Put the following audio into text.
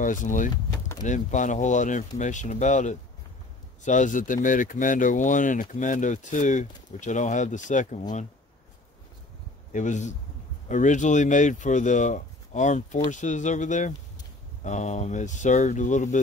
Surprisingly, I didn't find a whole lot of information about it. Besides that they made a Commando 1 and a Commando 2, which I don't have the second one. It was originally made for the armed forces over there. It served a little bit.